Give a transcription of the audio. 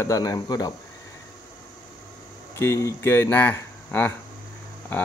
Tên này em có đọc Kikena ha.